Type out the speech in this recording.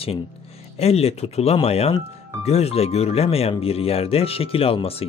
İçin elle tutulamayan, gözle görülemeyen bir yerde şekil alması.